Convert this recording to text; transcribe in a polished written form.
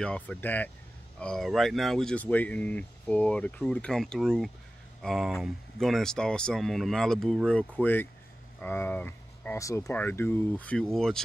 Y'all for that. Right now, we just waiting for the crew to come through. Gonna install something on the Malibu real quick. Also probably do a few oil